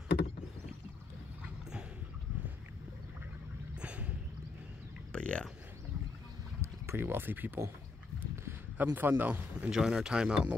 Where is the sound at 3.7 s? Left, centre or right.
Centre.